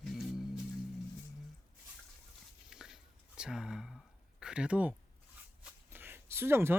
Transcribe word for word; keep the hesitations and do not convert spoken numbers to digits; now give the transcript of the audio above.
음, 자, 그래도 수정 전.